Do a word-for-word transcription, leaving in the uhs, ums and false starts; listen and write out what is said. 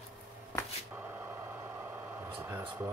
There's the power supply.